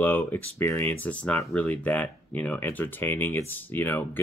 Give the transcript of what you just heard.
experience. It's not really that, you know, entertaining. It's, you know, good.